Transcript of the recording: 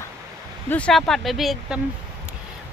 दूसरा पार्ट में भी एकदम।